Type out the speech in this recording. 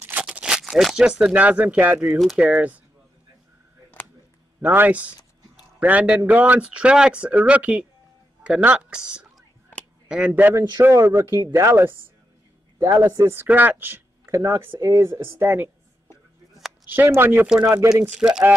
It's just a Nazem Kadri. Who cares? Nice. Brandon Gaunce, tracks, rookie, Canucks. And Devin Shore, rookie, Dallas. Dallas is scratch. Canucks is Stanny. Shame on you for not getting.